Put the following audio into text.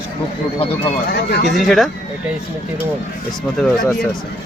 খুব সুস্বাদু খাবার। কি জিনিস এটা? এটা স্মৃতি রোল। স্মৃতি রোল, আচ্ছা আচ্ছা।